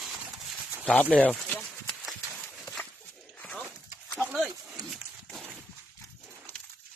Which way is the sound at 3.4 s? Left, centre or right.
Centre.